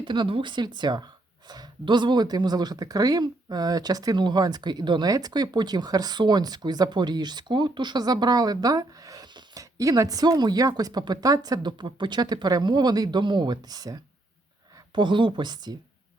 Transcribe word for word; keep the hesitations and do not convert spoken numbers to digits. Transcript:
На двох стільцях. Дозволити йому залишити Крим, е, частину Луганської і Донецької, потім Херсонську і Запорізьку, ту, що забрали, да? І на цьому якось попитатися до- почати перемовини й домовитися. По глупості.